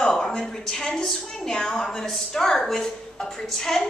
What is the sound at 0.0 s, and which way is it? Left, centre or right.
A man's voice, centre.